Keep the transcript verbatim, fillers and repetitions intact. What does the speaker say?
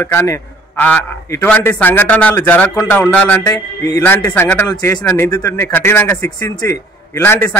కానీ ఆ ఇటువంటి సంఘటనలు జరగకుండా ఉండాలంటే ఇలాంటి సంఘటనలు చేసిన నిందితుడిని కఠినంగా శిక్షించి ఇలాంటి.